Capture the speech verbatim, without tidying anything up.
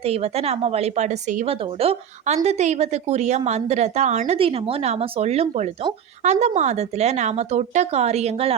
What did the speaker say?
தெய்வத்தை நாம் வழிபாடு செய்வதோடு அந்த தெய்வத்துக்குரிய மந்திரத்தை அனுதினமும் நாம் சொல்லும் பொழுதும் அந்த மாதத்தில் நாம் தொட்ட காரியங்கள்.